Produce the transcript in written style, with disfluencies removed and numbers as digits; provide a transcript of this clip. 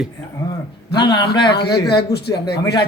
হ্যাঁ। না, না, আমরা এক গোষ্ঠী, আমরা এক আমি।